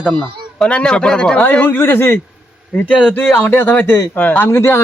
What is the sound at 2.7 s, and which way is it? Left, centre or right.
A man's voice, left.